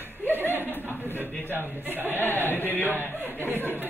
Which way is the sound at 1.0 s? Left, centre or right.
Left.